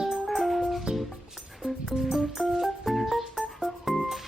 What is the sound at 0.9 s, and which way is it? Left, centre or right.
Music, right.